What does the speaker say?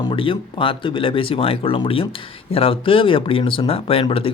முடியும். பார்த்து விலை பேசி வாங்கிக்கொள்ள முடியும். யாராவது தேவை அப்படின்னு சொன்னால் பயன்படுத்தி.